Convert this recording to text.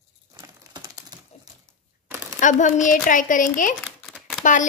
अब हम ये ट्राई करेंगे पार्ले।